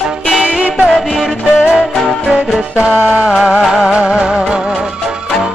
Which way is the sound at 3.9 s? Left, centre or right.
Centre.